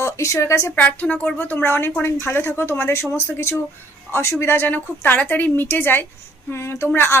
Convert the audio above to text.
ঈশ্বরের কাছে প্রার্থনা করব তোমরা অনেক অনেক ভালো থাকো, তোমাদের সমস্ত কিছু অসুবিধা যেন খুব তাড়াতাড়ি মিটে যায়। তোমরা।